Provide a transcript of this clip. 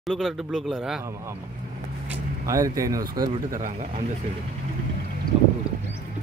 Blue colour to blue கலரா? ஆமாம் ஆமாம். 1500 ஸ்கொயர் ஃபீட்டு தர்றாங்க அந்த சைடு அப்ரூவ்டு.